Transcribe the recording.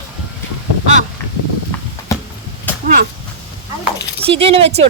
ആ ആ ഷിജുവിന് വെച്ചു.